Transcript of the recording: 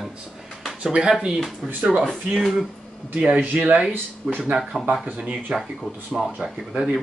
So we've still got a few DA gilets, which have now come back as a new jacket called the Smart Jacket, but they're the